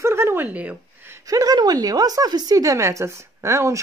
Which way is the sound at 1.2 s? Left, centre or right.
Right.